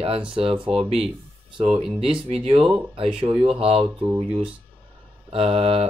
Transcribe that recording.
Answer for B. So in this video, I show you how to use.